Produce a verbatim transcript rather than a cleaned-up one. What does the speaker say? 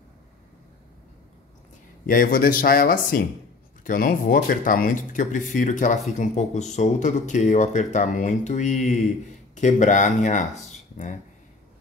E aí eu vou deixar ela assim, porque eu não vou apertar muito, porque eu prefiro que ela fique um pouco solta do que eu apertar muito e quebrar a minha haste, né?